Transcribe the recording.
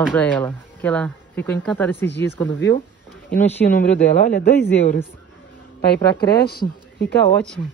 Pra ela, que ela ficou encantada esses dias quando viu. E não tinha o número dela. Olha, 2 euros. Pra ir pra creche, fica ótimo.